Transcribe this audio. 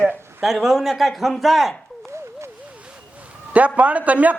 તારી વહુને કાંઈક સમજાય. તે પણ તમે.